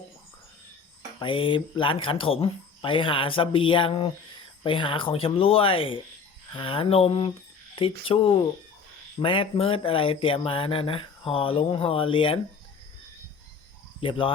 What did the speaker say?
ไปร้านขันถม ไปหาเสบียง ไปหาของชำร่วย หานมทิชชู่ แมสเมิดอะไรเตรียมมานะห่อลงห่อเหรียญ เรียบร้อย